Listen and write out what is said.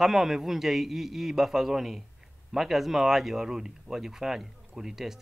Kama wamevunja hii buffer zone hii, maana lazima waje warudi, waje kufanyaje? Kuretest.